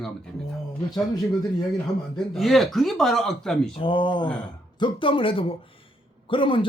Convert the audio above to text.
하면 됩니다. 그 자존심 건드린 이야기를 하면 안 된다. 예, 그게 바로 악담이죠. 예. 덕담을 해도 뭐 그러면.